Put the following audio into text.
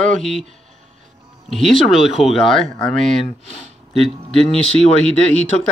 He's a really cool guy. I mean, didn't you see what he did? He took